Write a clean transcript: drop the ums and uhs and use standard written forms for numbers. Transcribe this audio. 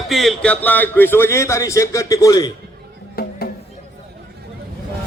त्यातला विश्वजित आणि शंकर टिकोळे.